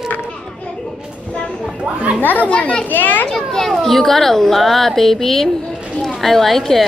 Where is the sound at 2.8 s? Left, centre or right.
Left.